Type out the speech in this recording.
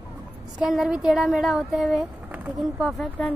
इसके अंदर भी टेढ़ा मेढ़ा होते हुए, लेकिन परफेक्ट रन।